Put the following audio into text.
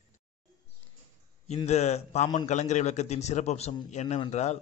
இந்த பாம்பன் கலங்கரை விளக்கத்தின் சிறப்பம்சம் என்னவென்றால்,